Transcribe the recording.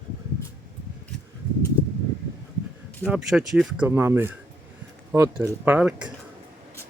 Naprzeciwko mamy Hotel Park.